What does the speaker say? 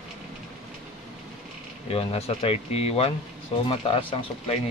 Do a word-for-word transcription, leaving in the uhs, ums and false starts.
Yun, nasa thirty-one. So mataas ang supply.